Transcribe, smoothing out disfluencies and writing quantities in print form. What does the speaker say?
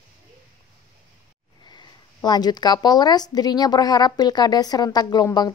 Lanjut Kapolres, dirinya berharap Pilkades serentak gelombang